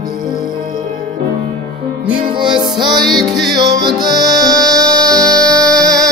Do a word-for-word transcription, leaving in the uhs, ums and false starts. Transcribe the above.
მიმღვესა იქიომდე.